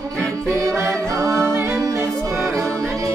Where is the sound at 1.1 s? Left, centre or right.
Right.